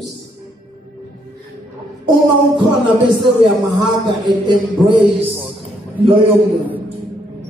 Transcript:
Uma ukhona bese uyamhaga and embrace loyo muntu.